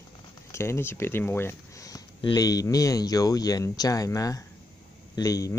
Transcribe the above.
OK នេះជាពាក្យទី1里面有人在吗？里。